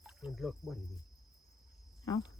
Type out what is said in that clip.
มันเลิกบ่นี่ เอา